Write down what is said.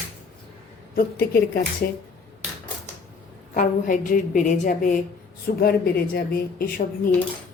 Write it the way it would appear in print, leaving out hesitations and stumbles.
প্রত্যেকের কাছে কার্বোহাইড্রেট বেড়ে যাবে, সুগার বেড়ে যাবে, এসব নিয়ে।